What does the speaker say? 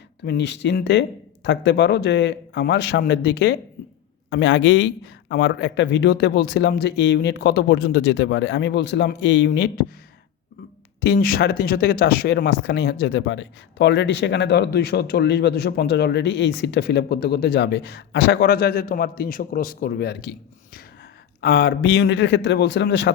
তুমি নিশ্চিন্তে থাকতে পারো যে আমার সামনের দিকে, আমি আগেই আমার একটা ভিডিওতে বলছিলাম যে এ ইউনিট কত পর্যন্ত যেতে পারে। আমি বলছিলাম এ ইউনিট 300-350 থেকে 400 এর মাঝখানেই যেতে পারে। তো অলরেডি সেখানে ধরো 240 বা 250 অলরেডি এই সিটটা ফিল আপ করতে করতে যাবে। আশা করা যায় যে তোমার 300 ক্রস করবে আর কি। আর বি ইউনিটের ক্ষেত্রে বলছিলাম যে